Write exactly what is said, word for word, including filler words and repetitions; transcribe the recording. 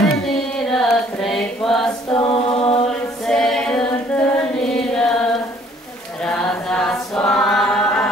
Întâlniră trei păstori se întâlniră, raza soarelui.